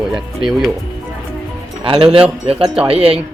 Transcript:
ยังพลิ้วอยู่ เร็วๆ เดี๋ยวก็จ่อยเอง